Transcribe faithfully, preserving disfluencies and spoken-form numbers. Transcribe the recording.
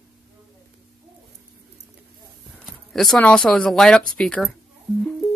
This one also is a light up speaker.